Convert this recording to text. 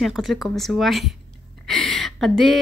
قلت لكم أسبوعي. قد.